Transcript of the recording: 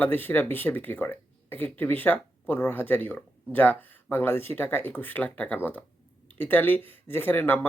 বাংলাদেশিরা ভিসা বিক্রি করে। এক একটি ভিসা 15,000 ইউরো, যা বাংলাদেশি টাকা 21 লাখ টাকার মতো। ইতালি যেখানে নাম।